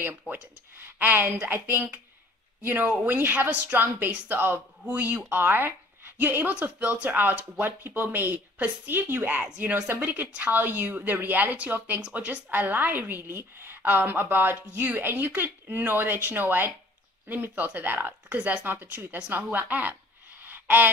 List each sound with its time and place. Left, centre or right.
0.3 s a woman's voice: right
3.8 s a woman's voice: right
20.4 s a sound: right